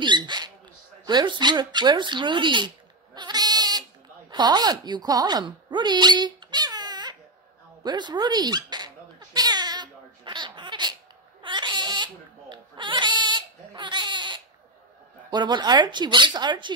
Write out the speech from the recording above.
Where's Rudy? Call him. You call him. Rudy. Where's Rudy? What about Archie? What is Archie?